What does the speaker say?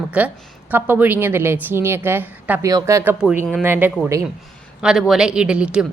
നമുക്ക് കപ്പ പുഴുങ്ങിയതില്ലേ, ചീനിയൊക്കെ ടപ്പിയോക്കൊക്കെ പുഴുങ്ങുന്നതിൻ്റെ കൂടെയും അതുപോലെ ഇഡലിക്കും.